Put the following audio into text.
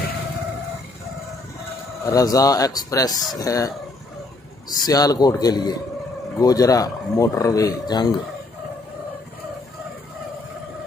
रज़ा express है सियालकोट के लिए, गोजरा मोटरवे झंग।